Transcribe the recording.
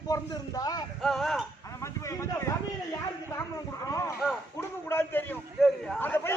பிறந்திருந்தா இந்த சபையில யாருக்கு தாம்பரம் கொடுக்கணும் கொடுக்க கூடாதுன்னு தெரியும். அந்த பையன்.